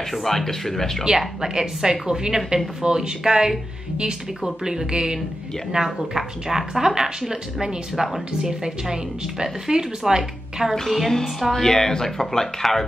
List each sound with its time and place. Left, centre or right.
0.1 s speech: centre
1.4 s a woman's voice: centre
4.6 s a woman's voice: centre
5.7 s speech: right
6.1 s a woman's voice: centre
7.9 s a woman's voice: centre
8.3 s a woman's voice: centre
10.9 s a woman's voice: centre
11.5 s speech: centre